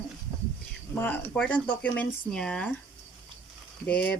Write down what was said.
Mga important documents niya. Deb.